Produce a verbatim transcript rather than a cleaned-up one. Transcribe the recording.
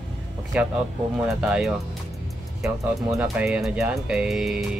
Mag-shoutout po muna tayo. Shoutout muna kay ano dyan, kay